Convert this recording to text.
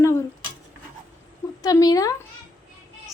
Hour. మొత్తం మీద.